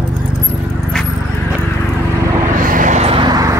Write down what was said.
(no speech)